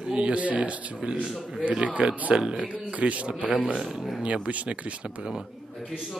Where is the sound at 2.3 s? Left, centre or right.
Right.